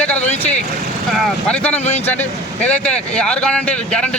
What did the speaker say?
దగ్గర చూపించి పనితనం చూపించండి. ఏదైతే ఈ 6 గ్యారంటీ.